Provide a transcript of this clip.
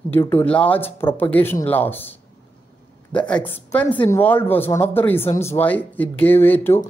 due to large propagation loss. The expense involved was one of the reasons why it gave way to